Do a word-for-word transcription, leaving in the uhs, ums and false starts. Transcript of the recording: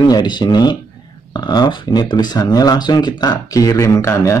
Ya di sini. Maaf, ini tulisannya langsung kita kirimkan ya.